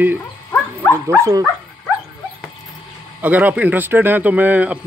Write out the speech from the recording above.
दोस्तों, अगर आप इंटरेस्टेड हैं तो मैं अपनी।